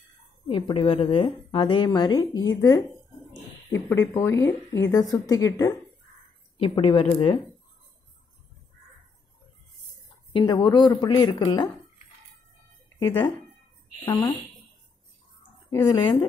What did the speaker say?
இப்படி வருது. அதே மாதிரி இது இப்படி போய் இதை சுற்றிக்கிட்டு இப்படி வருது. இந்த ஒரு ஒரு புள்ளி இருக்குல்ல, இதை நம்ம இதுலேருந்து.